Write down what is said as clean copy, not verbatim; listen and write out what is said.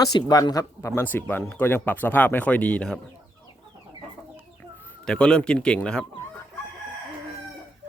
10 วันครับประมาณ 10 วันก็ยังปรับสภาพไม่ค่อยดีนะครับ แต่ก็เริ่มกินเก่งนะครับ